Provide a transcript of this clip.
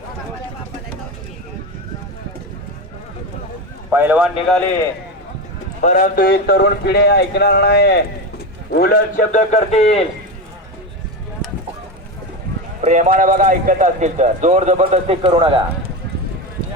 पैलवान निघाले, परंतु ही तरुण पिढी ऐकणार नाही, उलट शब्द करतील. प्रेमाने बघा, ऐकत असतील तर, जोर जबरदस्ती करू नका.